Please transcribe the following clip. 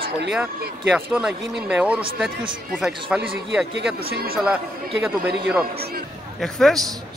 Σχολεία και αυτό να γίνει με όρους τέτοιους που θα εξασφαλίζει υγεία και για τους ίδιους αλλά και για τον περίγυρό τους. Εχθές,